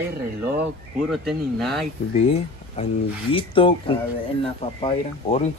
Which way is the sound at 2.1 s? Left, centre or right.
Centre.